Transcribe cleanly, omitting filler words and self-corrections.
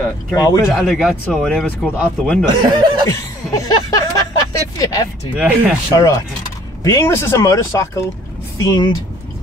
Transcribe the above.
Can we put Allegazzo or whatever it's called out the window? If you have to. Yeah. All right. Being this is a motorcycle themed